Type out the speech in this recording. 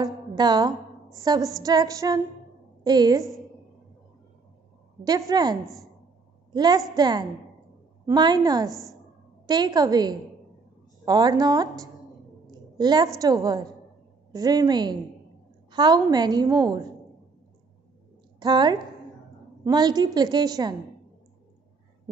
The subtraction is difference, less than, minus, take away, or not, left over, remain, how many more. Third, multiplication.